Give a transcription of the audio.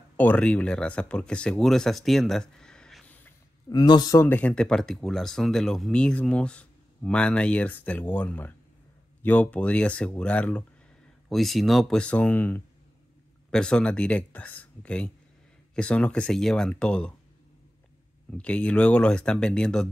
Horrible, raza, porque seguro esas tiendas no son de gente particular, son de los mismos managers del Walmart. Yo podría asegurarlo. O y si no, pues son personas directas, ¿ok? Que son los que se llevan todo, ¿okay? Y luego los están vendiendo.